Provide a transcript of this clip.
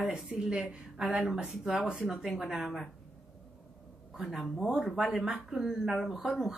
Decirle, a darle un vasito de agua si no tengo nada más. Con amor, vale más que a lo mejor un